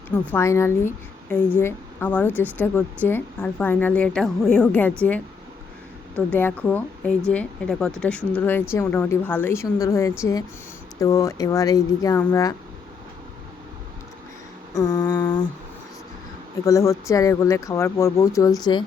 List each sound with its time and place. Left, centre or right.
0.3 s a woman's voice: centre
6.1 s a woman's voice: centre
14.8 s a woman's voice: centre
16.6 s a woman's voice: centre